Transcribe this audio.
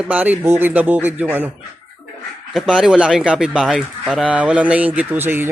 Maaari, bukid na bukid yung ano. Kat maaari, wala kayong kapitbahay para walang naiinggit ho sa inyo.